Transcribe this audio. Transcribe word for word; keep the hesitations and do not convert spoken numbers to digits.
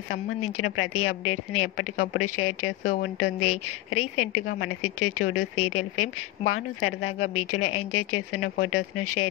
సంబంధించిన ప్రతి అప్డేట్స్ని ఎప్పటికప్పుడు షేర్ చేస్తూ ఉంటుంది. రీసెంట్గా మనసిచ్చి చూడు సీరియల్ ఫేమ్ భాను సరదాగా బీచ్లో ఎంజాయ్ చేస్తున్న ఫొటోస్ను షేర్.